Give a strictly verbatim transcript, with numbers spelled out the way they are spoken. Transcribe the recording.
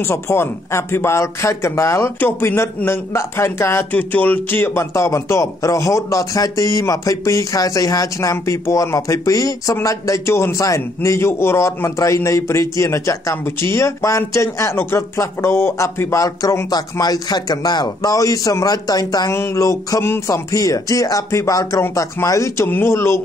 សុភ័ណ្ឌ អភិបាលខេត្តកណ្ដាល ចុះពិនិត្យនិងដាក់ផែនការជួសជុលជាបន្តបន្ទាប់ រហូតដល់ថ្ងៃទីម្ភៃពីរខែសីហាឆ្នាំពីរពាន់ម្ភៃពីរ សម្ដេចតេជោហ៊ុនសែន នាយករដ្ឋមន្ត្រីនៃព្រះរាជាណាចក្រកម្ពុជា បានចេញអនុក្រឹត្យផ្លាស់ប្ដូរអភិបាលក្រុងតាខ្មៅខេត្តកណ្ដាល ដោយសម្រេចតែងតាំងលោកខឹមសំភាជាអភិបាលក្រុងតាខ្មៅជំនួសលោក